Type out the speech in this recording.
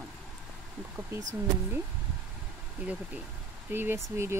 ఇంకొక పీస్ ఉందండి, ఇది ఒకటి ప్రీవియస్ వీడియో.